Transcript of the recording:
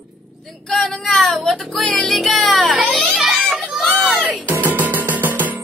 Dengka na nga, wa tukui heli ka. Heli ka tukui.